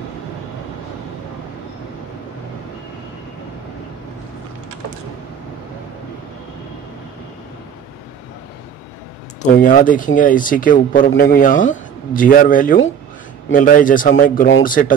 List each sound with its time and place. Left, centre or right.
9.4 s speech: left